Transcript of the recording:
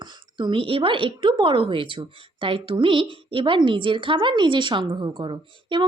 তুমি এবার একটু বড় হয়েছো, তাই তুমি এবার নিজের খাবার নিজে সংগ্রহ করো এবং।